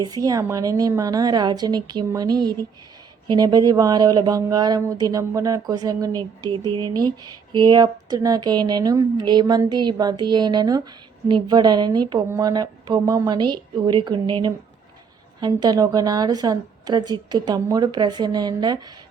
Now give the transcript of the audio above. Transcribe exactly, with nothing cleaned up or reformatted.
ఆ మణిని మన రాజునికిమ్మని. ఇది ఎనభది వారముల బంగారము దినంబున కొసంగునిట్టి దీనిని ఏ ఆప్తునకైనను ఏ మంత్రి మతియైనను నివ్వడని పొమ్మన పొమ్మమని ఊరకుండెను. అంత నొకనాడు సత్రాజిత్తు తమ్ముడు ప్రసేనుండ.